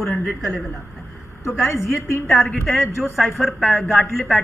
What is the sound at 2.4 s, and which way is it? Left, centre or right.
A man's voice, centre.